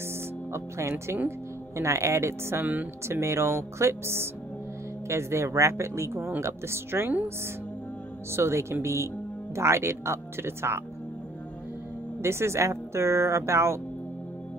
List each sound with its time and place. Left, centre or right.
0.5 s speech: right
1.8 s a woman's voice: right
2.6 s speech: right
3.1 s speech: right
5.0 s a woman's voice: right
8.3 s a woman's voice: right
12.2 s a woman's voice: right